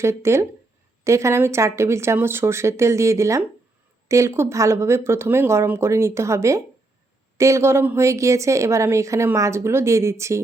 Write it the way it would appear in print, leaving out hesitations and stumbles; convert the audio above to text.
তেল। তো এখানে আমি 4 টেবিল চামচ সর্ষের তেল দিয়ে দিলাম। তেল খুব ভালোভাবে প্রথমে গরম করে নিতে হবে। তেল গরম হয়ে গিয়েছে, এবার আমি এখানে মাছগুলো দিয়ে দিচ্ছি।